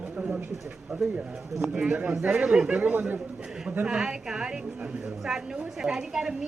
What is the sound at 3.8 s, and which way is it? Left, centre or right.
A woman's voice, centre.